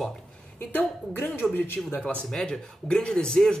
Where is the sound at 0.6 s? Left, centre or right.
Left.